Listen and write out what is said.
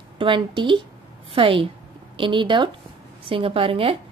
25. Any doubt? So இங்கே பாருங்கள்.